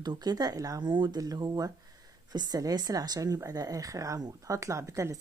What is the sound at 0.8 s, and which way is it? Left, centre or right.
Speech, right.